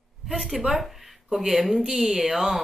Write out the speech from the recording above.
페스티벌? 거기 MD예요.